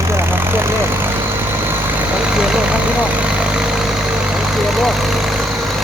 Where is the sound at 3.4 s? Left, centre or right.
Centre.